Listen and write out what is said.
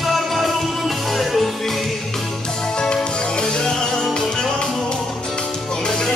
Para o mundo eu vi como é grande o meu amor, como é grande.